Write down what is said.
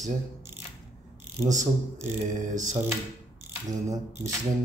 Size nasıl sarıldığını, misinenin.